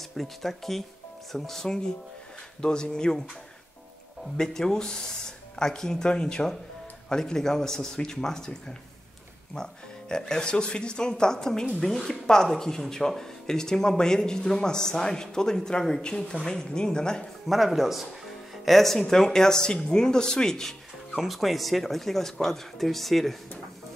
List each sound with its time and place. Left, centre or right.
0.1 s speech: centre
4.4 s speech: centre
17.5 s speech: centre
21.2 s speech: centre